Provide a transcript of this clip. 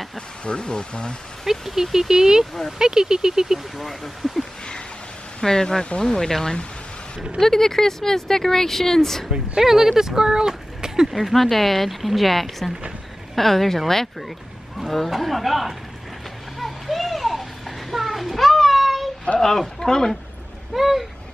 Pretty little thing. Hey, Kiki. Hey, Kiki. Bear's like, what are we doing? Look at the Christmas decorations. Bear, look at the squirrel. There's my dad and Jackson. Uh-oh, there's a leopard. Oh my God. Hey. Uh-oh, coming.